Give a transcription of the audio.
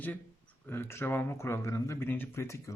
Türev alma kurallarında birinci pratik yol.